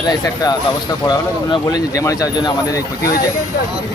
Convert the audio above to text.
এসে একটা ব্যবস্থা করা হলো। ওনারা বললেন যে ডেমারেজ চার্জের জন্য আমাদের এই ক্ষতি হয়েছে।